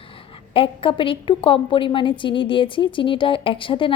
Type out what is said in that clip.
1 কাপের একটু কম পরিমাণে চিনি দিয়েছি। চিনিটা একসাথে না।